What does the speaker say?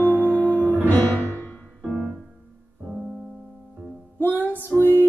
Once we